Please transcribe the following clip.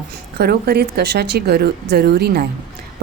खरोखरीच कशाची जरुरी नाही.